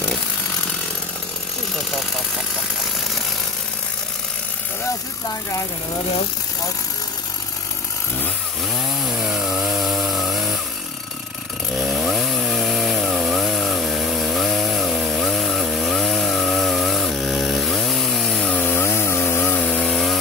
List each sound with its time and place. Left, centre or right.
9.3 s chainsaw: centre
12.0 s chainsaw: centre
18.5 s chainsaw: left
19.5 s chainsaw: centre